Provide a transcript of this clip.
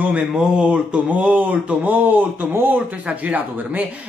Nome molto molto molto molto esagerato per me.